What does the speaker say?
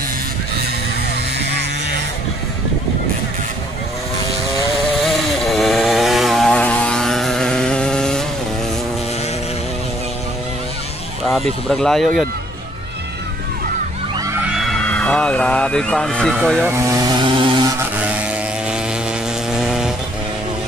Grabe, sobrang layo yun. Ah, grabe pansi ko yo.